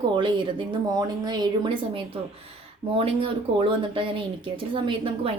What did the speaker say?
Call ചെയ്യരുത്. ഇന്ന് morning 7 മണി സമയത്തോ മോർണിംഗ് ഒരു കോൾ വന്നിട്ടാണ് ഞാൻ എണീക്കുക. ചില സമയത്ത് നമുക്ക്.